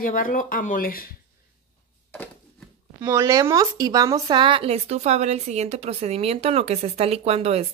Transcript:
Llevarlo a moler. Molemos y vamos a la estufa a ver el siguiente procedimiento en lo que se está licuando esto.